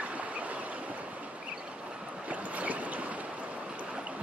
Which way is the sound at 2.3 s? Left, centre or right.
Right.